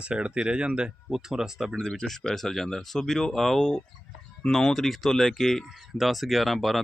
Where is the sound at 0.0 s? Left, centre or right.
Right.